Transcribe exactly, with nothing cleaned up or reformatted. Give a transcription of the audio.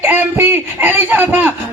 M P Elijah pha.